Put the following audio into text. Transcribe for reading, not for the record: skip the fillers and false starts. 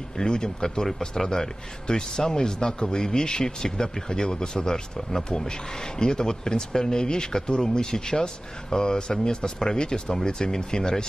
Людям, которые пострадали. То есть самые знаковые вещи всегда приходило государство на помощь. И это вот принципиальная вещь, которую мы сейчас совместно с правительством в лице Минфина России